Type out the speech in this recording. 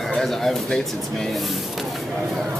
I haven't played since May, and.